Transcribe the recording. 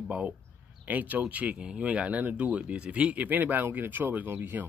Bought. Ain't your chicken. You ain't got nothing to do with this. If anybody gonna get in trouble, it's gonna be him.